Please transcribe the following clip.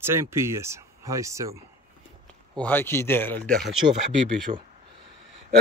90 PS. هاي السوم وهاي كي دايرة لداخل. شوف حبيبي شوف.